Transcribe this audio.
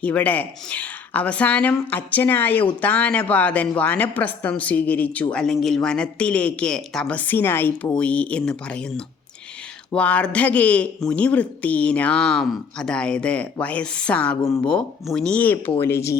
ഇവിടെ അവസാനം അച്ഛനായ ഉത്താനപാദൻ വാനപ്രസ്ഥം സ്വീകരിച്ചു, അല്ലെങ്കിൽ വനത്തിലേക്ക് തപസ്സിനായി പോയി എന്ന് പറയുന്നു. വാർദ്ധകേ മുനിവൃത്തീനാം, അതായത് വയസ്സാകുമ്പോൾ മുനിയെ പോലെ.